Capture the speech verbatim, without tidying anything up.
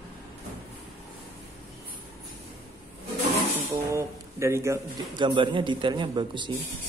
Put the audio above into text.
Untuk dari gambarnya detailnya bagus sih.